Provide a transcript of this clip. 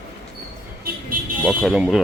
Bakalım burada.